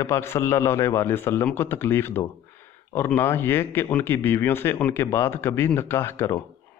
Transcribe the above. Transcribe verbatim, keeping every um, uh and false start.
पाक सल्लल्लाहु अलैहि वसल्लम को तकलीफ़ दो और ना ये कि उनकी बीवियों से उनके बाद कभी निकाह करो।